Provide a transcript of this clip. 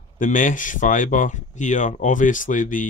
The mesh fibre here, obviously the